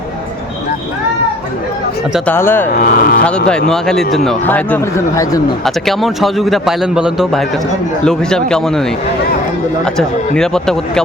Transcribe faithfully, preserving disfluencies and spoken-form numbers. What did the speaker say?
আচ্ছা, তাহলে সাদত ভাই, নোয়াখালীর জন্য, ভাইয়ের জন্য। জন্য, ভাইয়ের জন্য। আচ্ছা, কেমন সহযোগিতা পাইলেন বলেন তো ভাইয়ের কাছে? লোক হিসাবে কেমন নেই? আচ্ছা, নিরাপত্তা কেমন?